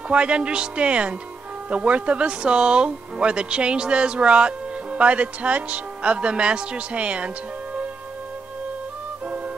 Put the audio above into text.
Quite understand the worth of a soul or the change that is wrought by the touch of the Master's hand.